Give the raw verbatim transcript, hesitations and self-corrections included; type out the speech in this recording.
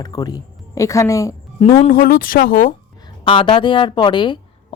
করি। এখানে নুন হলুদ সহ আদা দেওয়ার পরে।